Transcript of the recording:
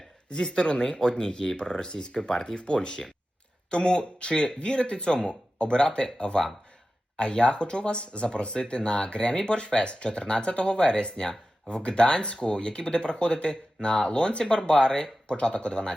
Зі сторони однієї проросійської партії в Польщі. Тому чи вірити цьому, обирати вам. А я хочу вас запросити на Гремі Борщфест 14 вересня в Гданську, який буде проходити на Лонці Барбари, початок о 12.